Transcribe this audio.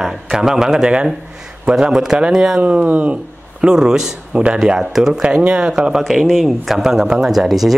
Gampang banget ya kan? Buat rambut kalian yang lurus, mudah diatur, kayaknya kalau pakai ini gampang-gampang aja. Disisir.